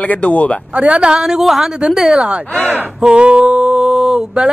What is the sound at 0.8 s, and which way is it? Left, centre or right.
Speech, right.